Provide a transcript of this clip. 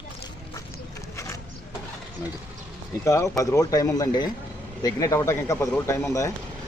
ఇంకా 10 రోజులు టైం ఉందండి. ప్రెగ్నెంట్ అవ్వటానికి ఇంకా 10 రోజులు టైం ఉందా.